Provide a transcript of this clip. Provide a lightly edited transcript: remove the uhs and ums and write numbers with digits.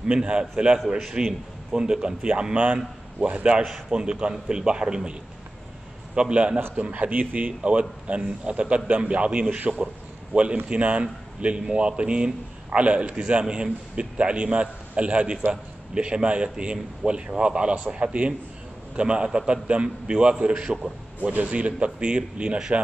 منها 23 فندقا في عمان و11 فندقا في البحر الميت. قبل أن أختم حديثي أود أن أتقدم بعظيم الشكر والامتنان للمواطنين على التزامهم بالتعليمات الهادفة لحمايتهم والحفاظ على صحتهم، كما أتقدم بوافر الشكر وجزيل التقدير لنشامى.